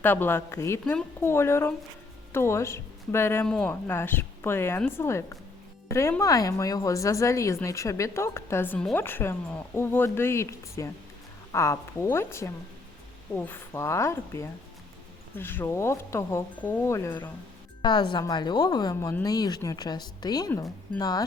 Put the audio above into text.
Та блакитним кольором. Тож беремо наш пензлик, тримаємо його за залізний чобіток та змочуємо у водичці, а потім у фарбі жовтого кольору. Та замальовуємо нижню частину нашого.